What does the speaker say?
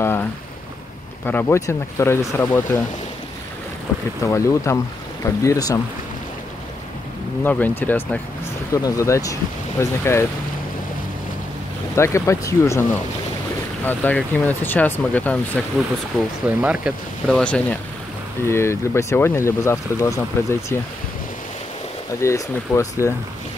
По работе, на которой я здесь работаю, по криптовалютам, по биржам. Много интересных структурных задач возникает. Так и по Fusion. А так как именно сейчас мы готовимся к выпуску Play Market приложения, и либо сегодня, либо завтра должно произойти. Надеюсь, не после.